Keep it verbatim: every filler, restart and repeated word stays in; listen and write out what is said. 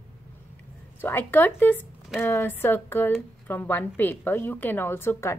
So I cut this uh, circle from one paper. You can also cut